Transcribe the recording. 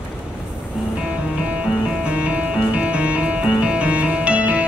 (no speech)